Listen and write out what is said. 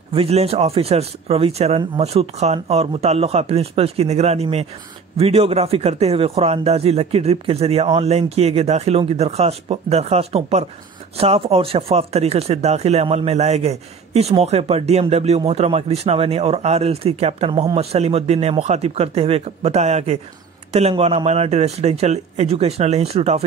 Vigilance officers रविचरण, Masood Khan और मुतल्लिका principles की निगरानी में वीडियोग्राफी करते हुए क़ुरा अंदाजी लकी ड्रिप के जरिए ऑनलाइन किए गए दाखिलों की दरखास्तों पर साफ और शफाफ तरीके से दाखिले अमल में लाए गए। इस मौके पर DMW मोहतरमा कृष्णावेनी और RLC captain Mohammad Salimuddin ने मुखातिब करते हुए बताया कि Telangana minority residential educational institute of।